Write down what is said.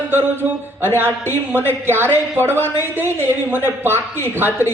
કરું છું અને આ ટીમ મને ક્યારેય પડવા નહીં દે ને એવી મને પાકી ખાતરી.